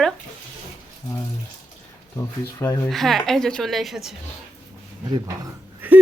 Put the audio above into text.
আর তোমার fish fry হয়েছে। হ্যাঁ, এই যে চলে এসেছে। আরে বাহ।